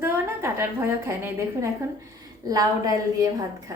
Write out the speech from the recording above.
না, কাটার ভয়ও খায় নাই। দেখুন এখন লাউ ডাল দিয়ে ভাত।